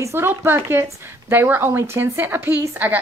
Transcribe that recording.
These little buckets, they were only 10 cents a piece. I got